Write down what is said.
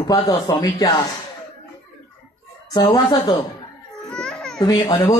रूपाचो, स्वामीच्या सहवासाचो तुम्ही अनुभव.